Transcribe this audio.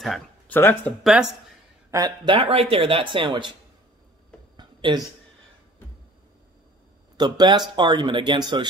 Had. So that's the best, that right there, that sandwich is the best argument against those.